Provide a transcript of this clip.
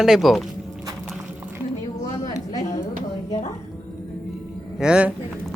ഇപ്പോ? നീ പോവാന്ന് മനസ്സിലായി. ഏ?